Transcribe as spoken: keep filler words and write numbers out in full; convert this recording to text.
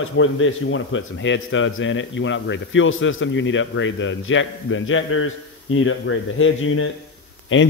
Much more than this. You wanna put some head studs in it. You wanna upgrade the fuel system. You need to upgrade the, inject, the injectors. You need to upgrade the head unit. And